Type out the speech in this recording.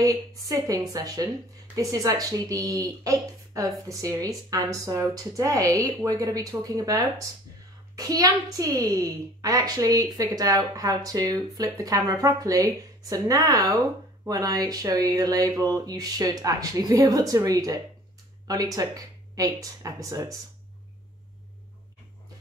Sipping session. This is actually the 8th of the series, and so today we're going to be talking about Chianti. I actually figured out how to flip the camera properly, so now when I show you the label, you should actually be able to read it. Only took 8 episodes.